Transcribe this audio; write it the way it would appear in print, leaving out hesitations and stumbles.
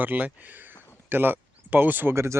भरला आहे. त्याला पाऊस वगैरे जर.